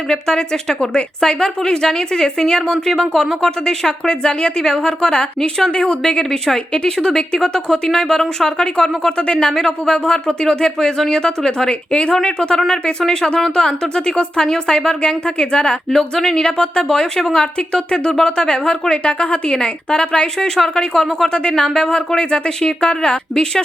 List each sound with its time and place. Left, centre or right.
0.1 s a woman's voice: left
5.7 s a woman's voice: left
7.3 s speech: centre
8.5 s a woman's voice: left
9.5 s a woman's voice: left
15.9 s a woman's voice: centre; by 19.5 s left
19.5 s a woman's voice: left